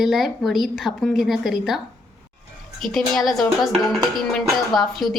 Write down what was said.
आहे वडी थापून घेण्याकरिता. इथे मी याला जवळपास 2 ते 3 मिनटं वाफ येऊ.